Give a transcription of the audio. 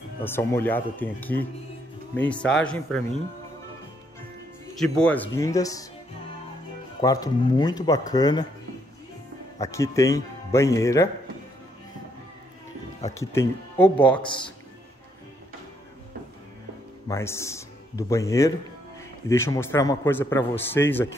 Dá só uma olhada, tem aqui mensagem para mim de boas-vindas. Quarto muito bacana. Aqui tem banheira. Aqui tem o box, mas do banheiro. E deixa eu mostrar uma coisa para vocês aqui.